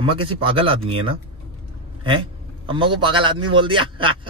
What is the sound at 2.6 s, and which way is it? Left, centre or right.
Speech, centre.